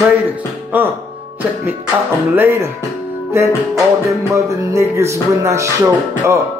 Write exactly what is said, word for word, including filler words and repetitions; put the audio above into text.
Traders, uh, check me out, I'm later than all them other niggas when I show up.